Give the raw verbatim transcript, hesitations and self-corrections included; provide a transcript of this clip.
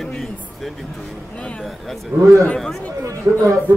Send him to him. And uh, that's it. Oh, yeah. I've already told him.